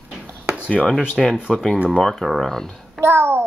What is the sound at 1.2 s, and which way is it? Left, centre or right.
Speech, centre.